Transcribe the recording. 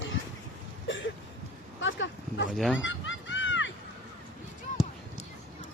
Бодя.